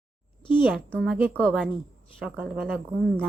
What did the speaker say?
কি আর তোমাকে কবানি, সকালবেলা ঘুম।